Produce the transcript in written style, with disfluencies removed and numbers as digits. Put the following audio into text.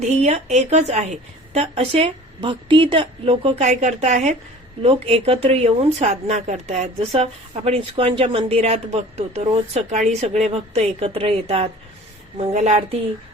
ध्येय एकच आहे. तर असे भक्तीत लोक काय करताहेत? लोक एकत्र येऊन साधना करतायत. जसं आपण इस्कॉनच्या मंदिरात बघतो, तर रोज सकाळी सगळे भक्त एकत्र येतात, मंगलारती.